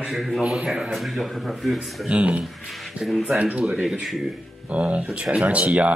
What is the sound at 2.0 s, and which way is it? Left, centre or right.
Speech, centre.